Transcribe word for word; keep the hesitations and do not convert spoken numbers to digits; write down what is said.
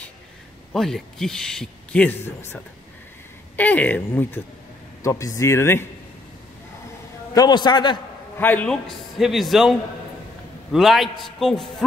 Olha que chiqueza, moçada. É muita topzera, né? Então, moçada, Hilux revisão light com